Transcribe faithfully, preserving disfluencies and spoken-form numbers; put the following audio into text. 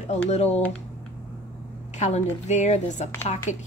A little calendar there. There's a pocket.